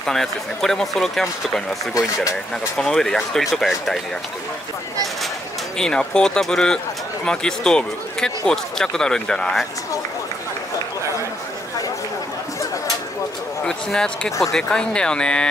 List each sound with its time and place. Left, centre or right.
0.0 s speech: centre
2.8 s speech: centre
5.8 s speech: centre
13.7 s speech: centre